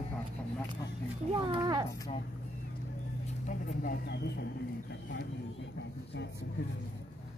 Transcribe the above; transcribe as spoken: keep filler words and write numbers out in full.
Yeah. ต้องเป็นราชานุสาวรีย์จากซ้ายมือไปขวามือครับผมที่หนึ่ง.